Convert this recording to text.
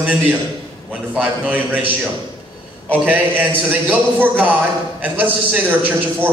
India, 1 to 5 million ratio. Okay, and so they go before God, and let's just say they're a church of 4.